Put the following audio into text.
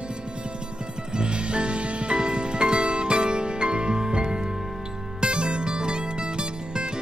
(no speech)